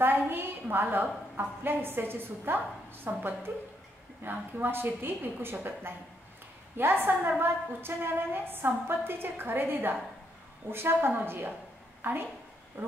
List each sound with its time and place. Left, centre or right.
0.0 s a woman's voice: right